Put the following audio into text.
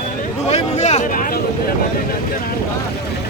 నువ్వు పోయి ముందుగా.